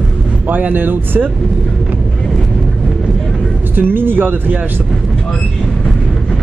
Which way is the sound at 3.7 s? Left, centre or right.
Right.